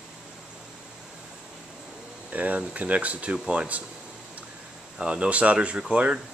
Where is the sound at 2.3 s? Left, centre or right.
Right.